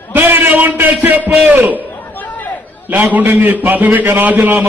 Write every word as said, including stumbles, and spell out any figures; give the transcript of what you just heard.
ధైర్యం ఉంటే చెప్పు, లేకుంటే నీ పదవికి రాజీనామా.